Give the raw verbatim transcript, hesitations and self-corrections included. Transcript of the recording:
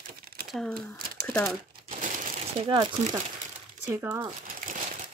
자, 그 다음 제가 진짜 제가.